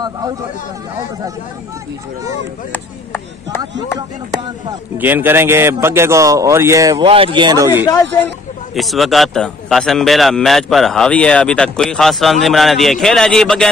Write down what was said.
गेंद करेंगे बग्गे को और ये वाइड गेंद होगी। इस वक्त कासिम बेला मैच पर हावी है, अभी तक कोई खास रन नहीं बनाने दिए। खेल है जी बग्गे।